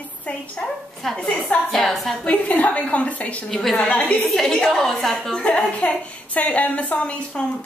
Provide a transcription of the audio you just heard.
Sato? Sato. Is it Sato? Yeah, Sato. We've been having conversations about that. Sato or Sato. Okay, so Masami's from